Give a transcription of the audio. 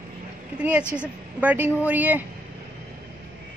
कितनी अच्छी से बर्डिंग हो रही है।